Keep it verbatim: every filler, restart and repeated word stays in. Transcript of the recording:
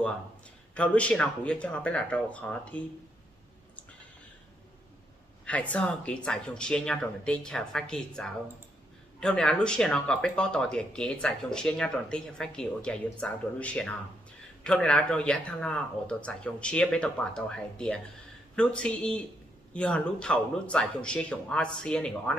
Trâu lúc xưa nào cũng cho bé là trâu khó thì hãy cho cái giải trong chia nhau trong tây chờ phát kỳ giáo. Trong này lúc xưa nó có bé có tỏ tiền kế giải trong chia nhau trong tây chờ phát kỳ ở nhà yếu giáo của lúc xưa nó. Trong này là trâu giá thang la ở tổ giải trong chia bé tổ bảo tàu hải tiền lúc xí y do lúc thầu lúc giải trong chia trong a xia này có.